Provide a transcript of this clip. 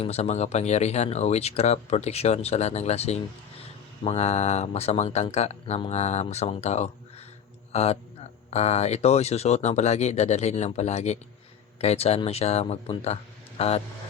Masamang kapangyarihan o witchcraft protection sa lahat ng klaseng mga masamang tangka ng mga masamang tao. At ito isusuot lang palagi, dadalhin lang palagi kahit saan man siya magpunta. At